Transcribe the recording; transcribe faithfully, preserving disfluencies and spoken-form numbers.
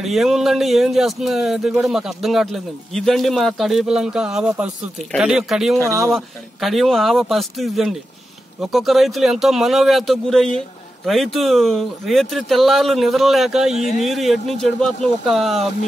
ఏముందండి, ఏం చేస్తున్నది కూడా మాకు అర్థం కావట్లేదండి. ఇదండి మా కడియపులంక ఆవా పరిస్థితి. కడియం కడియం ఆవ కడియం ఆవ పరిస్థితి ఇదండి. ఒక్కొక్క రైతులు ఎంతో మనోవ్యతకు గురయ్యి రైతు రేత్రి తెల్లార్లు నిద్రలేక ఈ నీరు ఎటు నుంచి ఎడిపోతున్న ఒక.